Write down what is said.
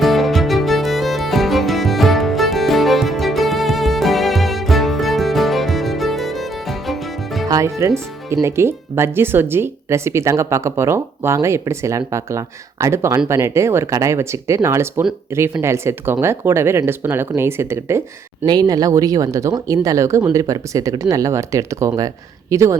Hi friends, இன்றைக்கி bajji சொஜ்ஜி recipe தாங்க பார்க்க போகிறோம். வாங்க எப்படி செய்யலான்னு பார்க்கலாம். அடுப்பு ஆன் பண்ணிவிட்டு ஒரு கடாயை வச்சுக்கிட்டு 4 spoon refined oil சேர்த்துக்கோங்க. கூடவே 2 ஸ்பூன் அளவுக்கு நெய் சேர்த்துக்கிட்டு நெய் நல்லா உருகி வந்ததும் இந்த அளவுக்கு முந்திரி பருப்பு சேர்த்துக்கிட்டு நல்லா வறுத்து எடுத்துக்கோங்க. இது